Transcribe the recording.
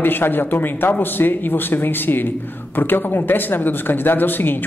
Deixar de atormentar você e você vence ele. Porque o que acontece na vida dos candidatos é o seguinte: